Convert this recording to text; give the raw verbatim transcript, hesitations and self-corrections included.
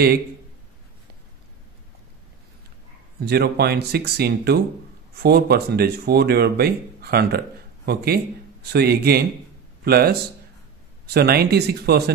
Take zero point six into four percentage, four divided by hundred. Okay, so again plus, so ninety-six percent.